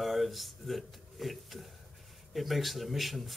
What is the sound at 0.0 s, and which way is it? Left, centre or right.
Speech, centre.